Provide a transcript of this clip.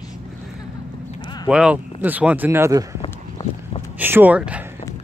Well, this one's another short.